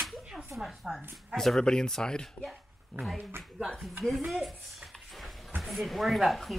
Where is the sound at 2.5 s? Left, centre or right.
Centre.